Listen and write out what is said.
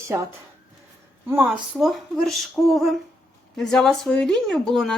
Масло вершкове. Взяла свою лінію, було на